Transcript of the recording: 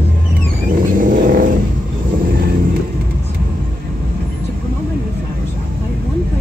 To promote my new flower shop, I had one.